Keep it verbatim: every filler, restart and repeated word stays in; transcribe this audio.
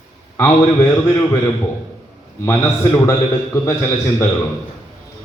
ആ ഒരു വേർതിരിവ് വരുമ്പോൾ മനസ്സിലുടലെടുക്കുന്ന ചില ചിന്തകളുണ്ട്.